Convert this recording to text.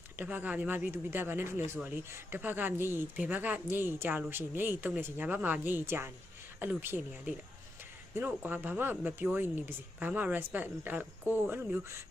တစ်ဖက်ကမြန်မာပြည်သူပြည်သားဘာနဲ့တူလဲဆိုတော့လေတစ်ဖက်ကမျက်ရည်ဘယ်ဘက်ကမျက်ရည်ကျလို့ရှိရင်မျက်ရည်တုံးနေရှင်ညာဘက်မှာမျက်ရည်ကျနေအဲ့လိုဖြစ်နေရသိလား။နင်တို့ကွာဘာမှမပြောရင်နေပါစေဘာမှ respect ကိုအဲ့လိုမျိုး။